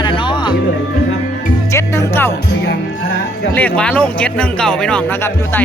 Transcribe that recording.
ละเนาะ นี้เลยนะครับ 719 ไปยังคณะ เลขฝาโลง719พี่น้องนะครับอยู่ใต้